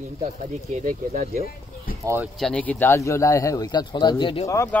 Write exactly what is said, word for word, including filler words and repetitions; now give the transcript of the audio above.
इनका खाली केले केला दो और चने की दाल जो लाए है वही का थोड़ा दे दो।